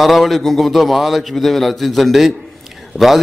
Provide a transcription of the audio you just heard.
ఆరావళి కుంకుమతో మహాలక్ష్మీదేవిని అర్చించండి.